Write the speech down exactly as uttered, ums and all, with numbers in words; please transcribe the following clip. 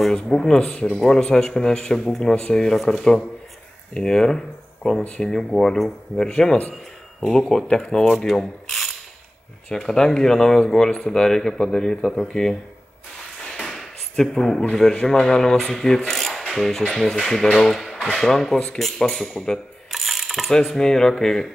Naujus būgnus ir guolius, aišku, nes čia būgnuose yra kartu. Ir konusinių guolių veržimas Luko technologijom. Čia, kadangi yra naujas guolis, tai dar reikia padaryt tą tokį stiprų užveržimą, galima sakyt. Tai iš esmės aš jį darau iš rankos, kiek pasuku, bet visa esmė yra, kai